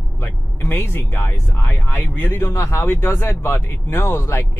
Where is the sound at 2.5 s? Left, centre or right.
Left.